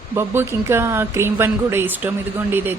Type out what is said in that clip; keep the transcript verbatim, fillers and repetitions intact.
బబ్బుకి ఇంకా cream bun కూడా ఇష్టం. ఇదిగోండి, ఇది.